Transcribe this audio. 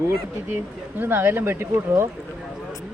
നിങ്ങൾ നകെല്ലാം വെട്ടിക്കൂട്ടോ.